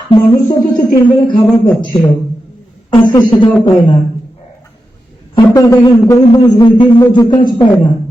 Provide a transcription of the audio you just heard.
মানুষ অন্তত তিন বেলা খাবার পাচ্ছিল, আজকে সেটাও পায় না। আপনারা দেখেন, গরিব মানুষগুলি দিন মজুর কাজ পায় না।